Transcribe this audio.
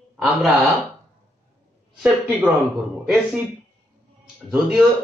আমরা সেফটি গ্রহণ করব। এসিড যদিও।